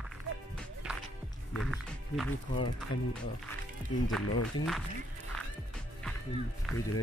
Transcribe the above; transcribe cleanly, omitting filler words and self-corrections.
There is a cable car coming up in the mountain. In